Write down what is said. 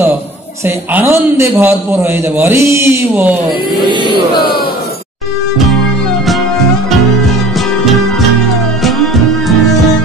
সেই আনন্দে ভরপুর হয়ে যাব। হরি বল।